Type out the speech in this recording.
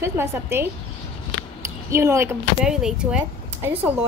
Christmas update. Even though like I'm very late to it. I just saw.